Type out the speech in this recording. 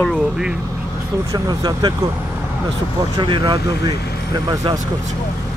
I slučajno zatekao da su počeli radovi prema Zaskovcima.